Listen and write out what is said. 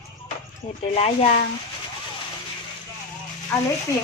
เฮ็ดได้หลายอย่าง เอาเหล็กปิ้ง